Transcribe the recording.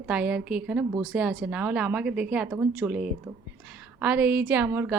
তাই আর কি এখানে বসে আছে, না হলে আমাকে দেখে এতক্ষণ চলে যেত। আর এই যে আমার।